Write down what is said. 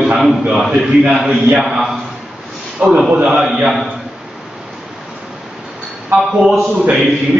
长5个啊，所以频率当然会一样啊。为什么波长要一样？它波速等于频率。